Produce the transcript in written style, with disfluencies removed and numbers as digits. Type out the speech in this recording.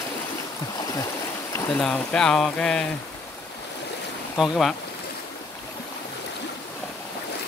Đây là một cái ao cái con các bạn.